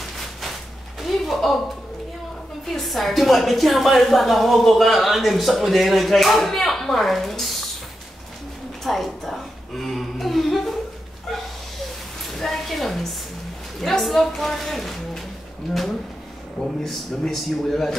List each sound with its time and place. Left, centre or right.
1.0 s speech: centre
2.6 s a woman's voice: centre
8.8 s a sound: centre
12.3 s a sound: centre
13.7 s a woman's voice: centre
16.8 s a man's voice: centre